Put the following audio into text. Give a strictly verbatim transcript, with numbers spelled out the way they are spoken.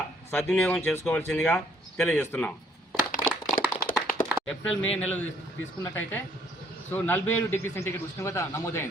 సద్వినియోగం చేసుకోవాల్సిందిగా తెలియజేస్తున్నాం. ఏప్రిల్, మే నెలలు తీసుకున్నట్టయితే, సో నలభై ఏడు డిగ్రీ సెంటీగ్రేడ్ ఉష్ణోగ్రత నమోదైంది.